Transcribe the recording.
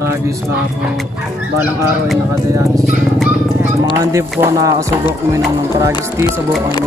Paragis, baka po balang araw ay nakadialysis na. Sa mga hindi po nakakasubok uminom ng Paragis Tea, subukan.